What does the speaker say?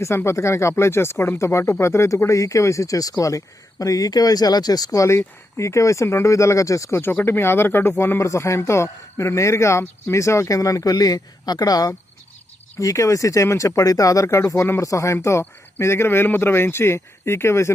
కిసాన్ పథకానికి అప్లై చేసుకోవడంతో పాటు ప్రతి రైతు కూడా ఈకేవైసీ చేసుకోవాలి. మరి ఈకేవైసీ ఎలా చేసుకోవాలి? ఈకేవైసీని రెండు విధాలుగా చేసుకోవచ్చు. ఒకటి, మీ ఆధార్ card, phone number సహాయంతో మీరు నేరుగా మీ సేవా కేంద్రానికి వెళ్ళి అక్కడ ఈకేవైసీ చేయమని చెప్పి అడిగితే ఆధార్ card, phone number సహాయంతో మీ దగ్గర వేలిముద్ర వేయించి ఈకేవైసీ.